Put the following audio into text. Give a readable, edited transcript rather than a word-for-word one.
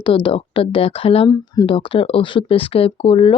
তো ডক্টর দেখালাম, ডক্টর ওষুধ প্রেসক্রাইব করলো।